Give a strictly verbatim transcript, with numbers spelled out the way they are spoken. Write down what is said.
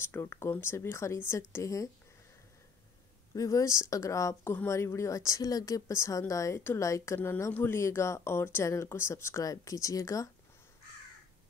Dot com से भी ख़रीद सकते हैं। व्यूअर्स, अगर आपको हमारी वीडियो अच्छी लगे, पसंद आए तो लाइक करना ना भूलिएगा और चैनल को सब्सक्राइब कीजिएगा।